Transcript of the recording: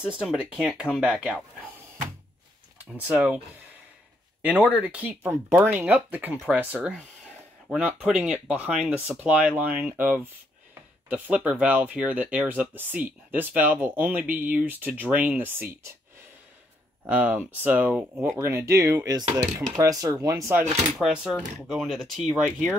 System, but it can't come back out. And so, in order to keep from burning up the compressor, we're not putting it behind the supply line of the flipper valve here that airs up the seat. This valve will only be used to drain the seat. So what we're going to do is the compressor, one side of the compressor will go into the T right here.